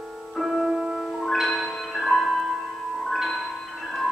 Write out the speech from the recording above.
(no speech)